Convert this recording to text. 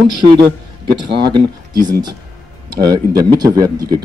Schilde getragen. Die sind in der Mitte werden die